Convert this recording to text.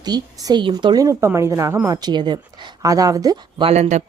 செய்யும் தொழில்நுட்ப மனிதனாக மாற்றியது. அதாவது வளர்ந்த.